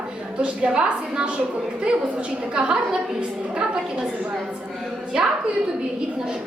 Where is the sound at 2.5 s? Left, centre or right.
Right.